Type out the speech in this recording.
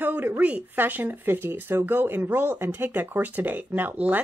Code REFASHION50. So go enroll and take that course today. Now let's